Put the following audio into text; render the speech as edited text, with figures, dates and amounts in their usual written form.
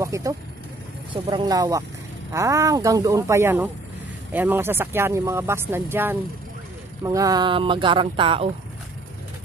Ito. Sobrang lawak. Ah, hanggang doon pa yan, oh. Ayan, mga sasakyan, yung mga bus nandyan. Mga magarang tao.